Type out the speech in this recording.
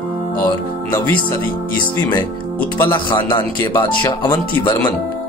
और 9वीं सदी ईस्वी में उत्पला खानदान के बादशाह अवंती वर्मन।